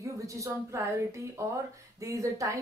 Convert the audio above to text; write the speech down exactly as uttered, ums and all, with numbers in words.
Which is on priority or there is a time.